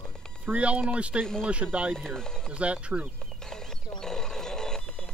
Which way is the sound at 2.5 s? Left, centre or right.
Centre.